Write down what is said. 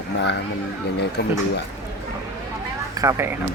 มามันยังไงก็ไม่รู้อ่ะ ครับครับ.